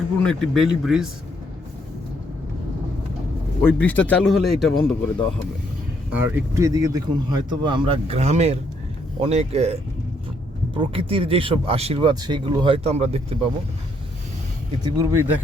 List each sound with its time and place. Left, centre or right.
0.3 s a man's voice: centre
3.6 s a man's voice: centre
6.3 s speech: centre
14.9 s speech: centre